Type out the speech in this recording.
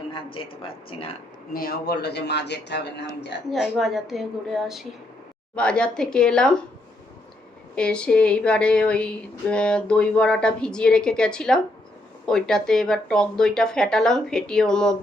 আর যেতে পারছি না। মেয়েও বললো যে মা যেতে হবে না, আমি যাচ্ছি। যাই বাজার থেকে ঘুরে আসি। বাজার থেকে এলাম, এসে এইবারে ওই দই বড়াটা ভিজিয়ে রেখে গেছিলাম, ওইটাতে এবার টক দইটা ফেটালাম, ফেটিয়ে ওর মধ্যে।